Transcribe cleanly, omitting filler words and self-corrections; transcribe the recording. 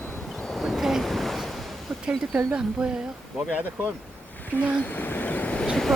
호텔도 별로 안 보여요. 그냥.